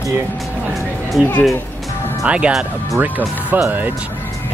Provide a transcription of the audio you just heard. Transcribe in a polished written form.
You. You too. I got a brick of fudge.